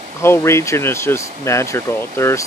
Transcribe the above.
The whole region is just magical. There's